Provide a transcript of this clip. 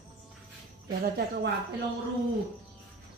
เดี๋ยวเราจะกวาดไปลงรู